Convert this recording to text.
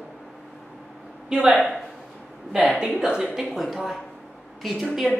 Như vậy, để tính được diện tích của hình thoi thì trước tiên.